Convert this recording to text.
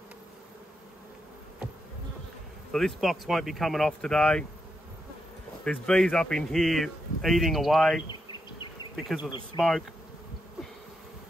So this box won't be coming off today. There's bees up in here eating away because of the smoke.